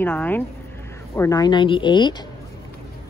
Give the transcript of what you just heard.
Or $9.98.